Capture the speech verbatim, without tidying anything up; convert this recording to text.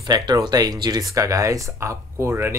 Factor होता है injuries का गाइस। आपको रनिंग।